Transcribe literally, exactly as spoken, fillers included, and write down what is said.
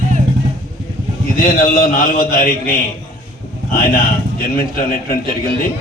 ఇదే నెలలో నాలుగో తారీఖుని ఆయన జన్మించడం అనేటువంటి జరిగింది.